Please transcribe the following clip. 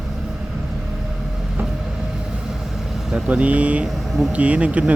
แต่ตัวนี้บุ้งกี๋ 1.1